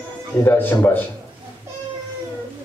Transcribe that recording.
Îta şin baş.